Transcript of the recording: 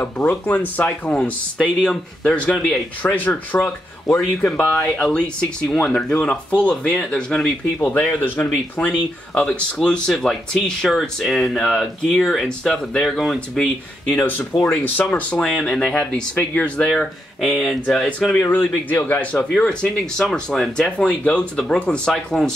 Brooklyn Cyclones Stadium. There's going to be a treasure truck where you can buy Elite 61. They're doing a full event. There's going to be people there. There's going to be plenty of exclusive like t-shirts and gear and stuff that they're going to be, you know, supporting SummerSlam, and they have these figures there, and it's going to be a really big deal, guys. So if you're attending SummerSlam, definitely go to the Brooklyn Cyclones